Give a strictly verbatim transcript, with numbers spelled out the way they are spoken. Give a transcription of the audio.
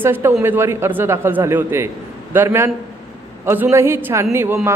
त्रेसष्ट उमेदवारी अर्ज दाखल झाले होते. दरम्यान अजूनही छाननी व.